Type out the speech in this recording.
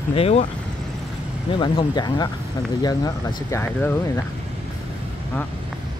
Nếu mà anh không chặn á là người dân á là sẽ chạy ra hướng này nè. Đó.